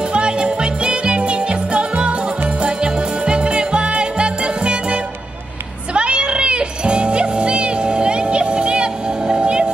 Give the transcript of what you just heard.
По деревне низко голову склоня, закрывает от измены свои рыжие, бесстыжие, для них лет.